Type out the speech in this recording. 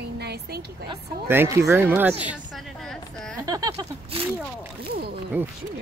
Nice. Thank you guys so much. Thank you very much. Have fun in NASA. Ooh.